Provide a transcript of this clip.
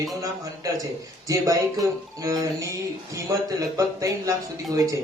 જેનું નામ હન્ટર છે, જે બાઇક ની કિંમત લગભગ 3 લાખ સુધી હોય છે.